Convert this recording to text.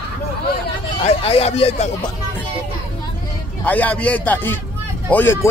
Hay abierta, compadre. Hay abierta y, oye,